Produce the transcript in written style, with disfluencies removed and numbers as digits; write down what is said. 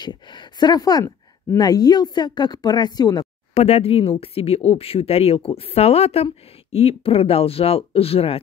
Сарафан наелся, как поросенок, пододвинул к себе общую тарелку с салатом и продолжал жрать.